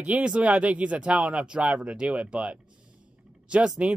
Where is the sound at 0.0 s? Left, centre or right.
Right.